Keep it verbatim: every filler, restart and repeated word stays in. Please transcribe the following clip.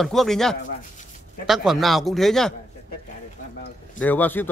Toàn quốc đi nhá. Vâng, vâng. Tác phẩm nào cũng thế nhá. Vâng, tất cả đều bao, Đều bao ship.